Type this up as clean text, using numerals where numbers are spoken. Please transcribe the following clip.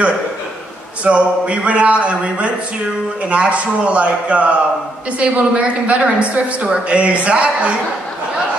It. So we went out and we went to an actual, like, Disabled American Veterans thrift store. Exactly.